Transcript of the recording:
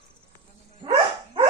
(no speech)